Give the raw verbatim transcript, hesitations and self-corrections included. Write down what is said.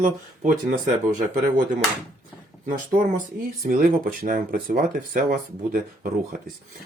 Потім на себе вже переводимо наш тормоз і сміливо починаємо працювати, все у вас буде рухатись.